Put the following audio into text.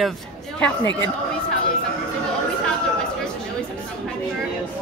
Half naked. Always have their whiskers and they always have some kind of fur.